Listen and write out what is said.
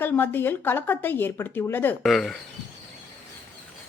மத்தியில் கலக்கத்தை ஏற்படுத்தியுள்ளது.